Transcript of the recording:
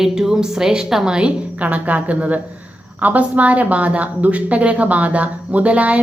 ഏറ്റവും ശ്രേഷ്ഠമായി കണക്കാക്കുന്നത്. അപസ്മാരബാധ, ദുഷ്ടഗ്രഹബാധ മുതലായ.